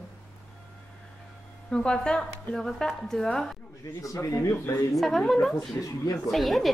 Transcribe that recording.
Donc on va faire le repas dehors. Je vais lessiver les murs, Ça va maintenant? Ça y est,